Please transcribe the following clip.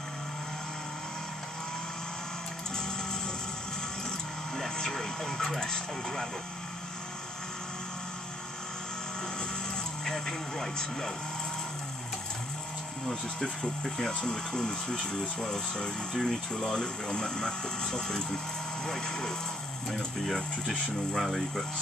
Left 3, on crest, on gravel. Hairpin right, long. Sometimes it's difficult picking out some of the corners visually as well, so you do need to rely a little bit on that map at the top even. Right 4. It may not be a traditional rally, but